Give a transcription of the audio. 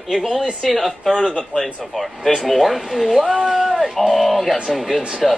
You've only seen a third of the plane so far. There's more? What? Oh, got some good stuff.